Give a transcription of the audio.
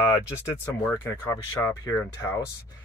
Just did some work in a coffee shop here in Taos.